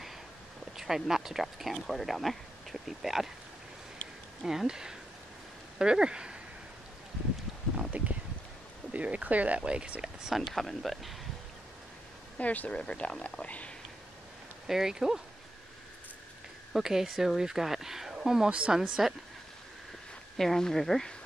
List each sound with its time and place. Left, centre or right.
0.7 s speech: centre
4.4 s speech: centre
7.9 s speech: right
10.5 s speech: centre
12.4 s speech: left
14.7 s speech: centre
16.7 s speech: centre
18.5 s speech: right
18.8 s speech: centre
20.3 s speech: centre